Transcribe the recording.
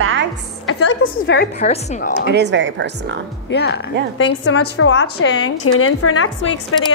Bags. I feel like this is very personal. It is very personal. Yeah. Yeah. Thanks so much for watching. Tune in for next week's video.